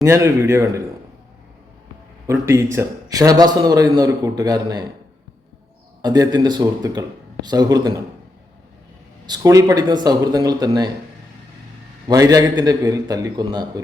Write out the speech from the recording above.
ഞാനൊരു വീഡിയോ കണ്ടിരുന്നു. ഒരു ടീച്ചർ ഷഹബാസ് എന്ന് പറയുന്ന ഒരു കൂട്ടുകാരനെ അദ്ദേഹത്തിന്റെ സുഹൃത്തുക്കൾ, സൗഹൃദങ്ങൾ, സ്കൂളിൽ പഠിക്കുന്ന സൗഹൃദങ്ങൾ തന്നെ വൈരാഗ്യത്തിന്റെ പേരിൽ തല്ലിക്കൊന്ന ഒരു